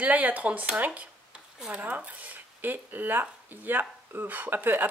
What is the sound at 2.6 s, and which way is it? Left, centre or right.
Speech, right.